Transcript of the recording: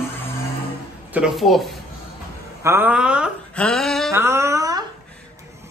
To the fourth. Huh? Huh? Huh?